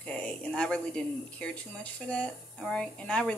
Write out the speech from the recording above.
Okay, and I really didn't care too much for that, all right? And I really